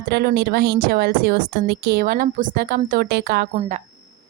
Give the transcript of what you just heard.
నిర్వహించవలసి వస్తుంది, కేవలం పుస్తకంతోటే కాకుండా.